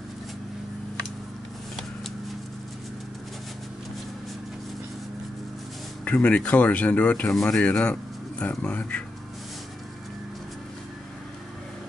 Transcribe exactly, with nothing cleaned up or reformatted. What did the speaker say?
Too many colors into it to muddy it up that much.